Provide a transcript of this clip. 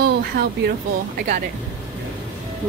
Oh, how beautiful. I got it.